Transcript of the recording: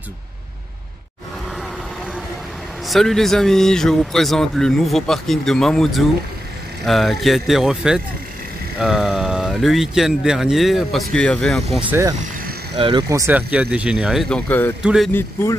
Salut les amis, je vous présente le nouveau parking de Mamoudzou qui a été refait le week-end dernier parce qu'il y avait un concert, le concert qui a dégénéré. Donc tous les nids de poules.